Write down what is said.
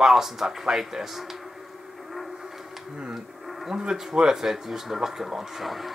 While since I played this. I wonder if it's worth it using the rocket launcher on.